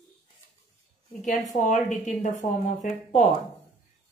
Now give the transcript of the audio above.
We can fold it in the form of a cone.